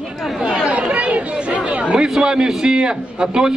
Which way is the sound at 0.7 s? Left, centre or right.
Right.